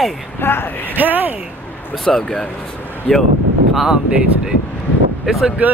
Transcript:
Hey, hi, hey. What's up, guys? Yo, calm day today. It's a good.